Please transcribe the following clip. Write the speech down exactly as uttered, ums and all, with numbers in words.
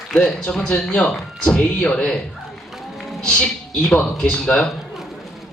네, 첫 번째는요. 제이열의 십이 번 계신가요?